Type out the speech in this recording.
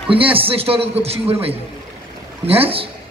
Conheces a história do Capuchinho Vermelho? Conheces?